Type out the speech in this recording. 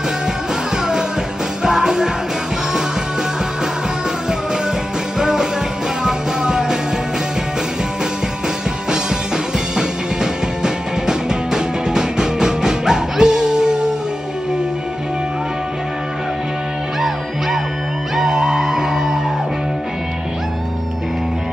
Losing my mind.